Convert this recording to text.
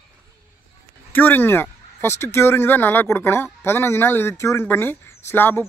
க்யூரிங்க first curing தான் நல்லா கொடுக்கணும். 15 நாள் இது க்யூரிங் பண்ணி ஸ்லாபு.